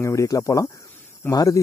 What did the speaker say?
வீடியோக்குள்ள போகலாம். மாருதி.